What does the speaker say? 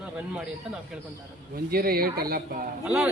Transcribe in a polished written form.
Run ಮಾಡಿ ಅಂತ ನಾವು ಕೇಳ್ಕೊಂತಾರೆ. 108 ಅಲ್ಲಪ್ಪ. ಅಲ್ಲ.